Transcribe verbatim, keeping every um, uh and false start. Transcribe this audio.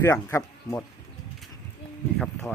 เครื่องครับหมด นี่ครับถอด